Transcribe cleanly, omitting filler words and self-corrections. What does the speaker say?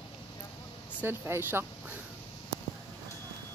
Self عايشه.